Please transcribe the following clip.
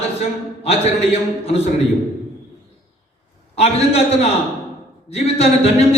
ఆదర్శం, ఆచరణీయం, అనుసరణీయం. ఆ విధంగా తన జీవితాన్ని ధన్యం.